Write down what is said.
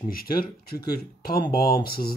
Çünkü tam bağımsızlık.